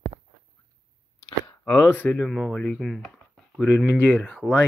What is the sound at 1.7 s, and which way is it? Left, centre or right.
Speech, centre.